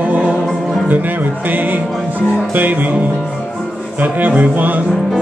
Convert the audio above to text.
Ordinary things, baby, that everyone.